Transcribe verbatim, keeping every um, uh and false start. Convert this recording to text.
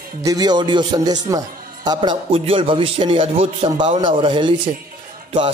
દિવ્ય ઓડિયો સંદેશમાં આપણા ઉજ્જવલ ભવિષ્યની અદ્ભુત સંભાવનાઓ રહેલી છે. તો આ